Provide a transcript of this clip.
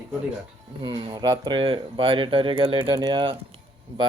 রাত্রে বাইরে টাইরে গেলে এটা নিয়ে।